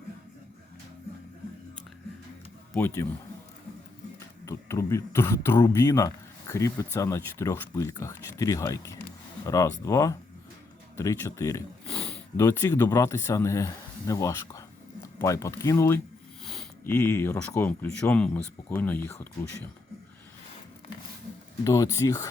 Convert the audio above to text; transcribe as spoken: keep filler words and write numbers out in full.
Потім тут трубі, тру- турбіна кріпиться на чотирьох шпильках, чотири гайки. Раз, два, три, чотири. До цих добратися не, не важко. Пай подкинули, і рожковим ключом ми спокійно їх відкручуємо. До цих.